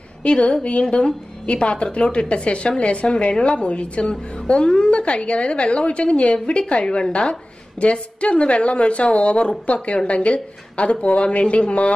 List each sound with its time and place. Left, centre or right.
0.2 s a woman's voice: left